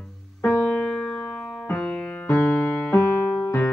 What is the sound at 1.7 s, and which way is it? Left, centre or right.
Music, centre.